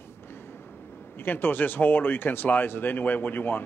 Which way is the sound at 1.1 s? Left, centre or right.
Left.